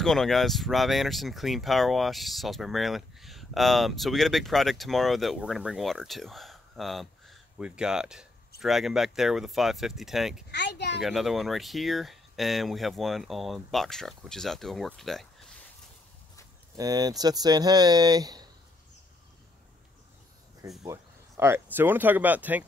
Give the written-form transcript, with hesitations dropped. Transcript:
What's going on, guys? Rob Anderson, Clean Power Wash, Salisbury, Maryland. So we got a big project tomorrow that we're going to bring water to. We've got Dragon back there with a 550 tank. Hi, Daddy. We got another one right here, and we have one on box truck, which is out doing work today. And Seth's saying, hey. Crazy boy. All right, so I want to talk about tank